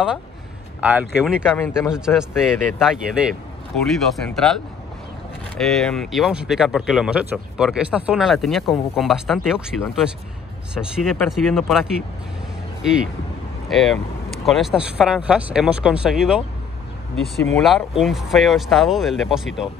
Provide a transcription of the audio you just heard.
Al que únicamente hemos hecho este detalle de pulido central. Y vamos a explicar por qué lo hemos hecho. Porque esta zona la tenía como con bastante óxido, entonces se sigue percibiendo por aquí y con estas franjas hemos conseguido disimular un feo estado del depósito.